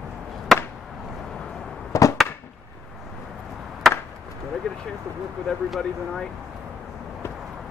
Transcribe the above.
Did I get a chance to work with everybody tonight?